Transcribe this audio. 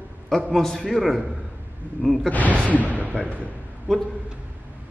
Атмосфера, ну, как трясина какая-то. Вот.